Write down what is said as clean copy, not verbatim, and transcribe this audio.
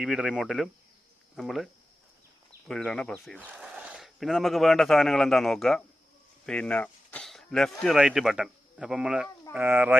ടിവിയുടെ റിമോട്ടിലും നമ്മൾ ഒരു തവണ പ്രസ് ചെയ്തു. പിന്നെ നമുക്ക് വേണ്ട സാധനങ്ങൾ എന്താ നോക്കുക. പിന്നെ left right button. അപ്പം നമ്മൾ.